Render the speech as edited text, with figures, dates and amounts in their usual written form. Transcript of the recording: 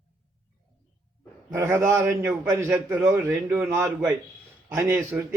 బృహదారణ్య ఉపనిషత్తులో 2, 4, 5 అనే శృతి.